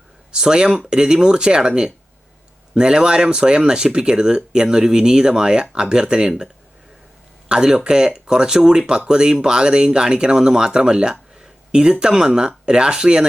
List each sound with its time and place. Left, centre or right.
0.3 s speech: centre